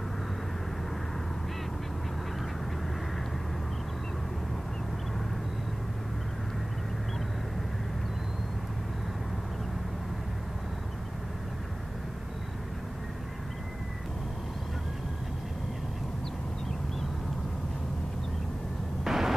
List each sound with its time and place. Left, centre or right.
19.0 s vehicle: centre